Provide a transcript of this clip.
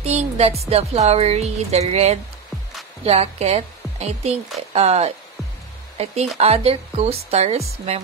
Think that's the flowery, the red jacket. I think other co-stars.